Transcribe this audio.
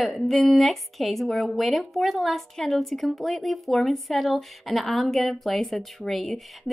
The next case, we're waiting for the last candle to completely form and settle, and I'm gonna place a trade.